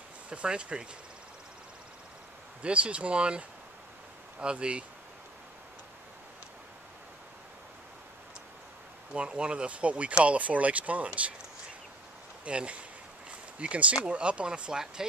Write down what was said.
To French Creek. This is one of the what we call the Four Lakes Ponds. And you can see we're up on a flat table.